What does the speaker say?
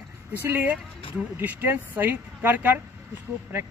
इसलिए डिस्टेंस सही कर कर उसको प्रैक्टिस।